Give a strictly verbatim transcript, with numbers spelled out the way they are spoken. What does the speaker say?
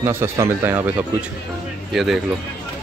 इतना सस्ता मिलता है यहाँ पे सब कुछ, ये देख लो।